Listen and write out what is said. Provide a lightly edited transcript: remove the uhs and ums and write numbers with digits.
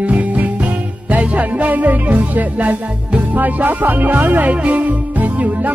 Dai shan rai loi du she lai, lu hpa sha hpa nga rai tim, myit yu lam